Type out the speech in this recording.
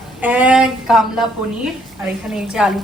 এক গামলা পনির, আর এখানে এই যে আলু।